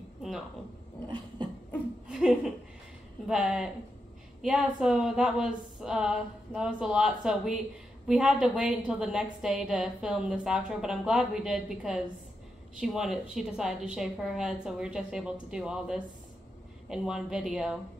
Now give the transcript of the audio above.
No. But yeah, so that was a lot. So we had to wait until the next day to film this outro, but I'm glad we did because she decided to shave her head, so we were just able to do all this in one video.